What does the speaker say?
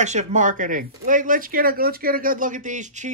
Aggressive marketing. Let's get a good look at these cheese.